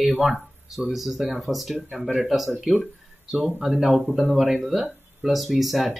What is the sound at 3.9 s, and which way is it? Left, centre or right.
Speech, centre.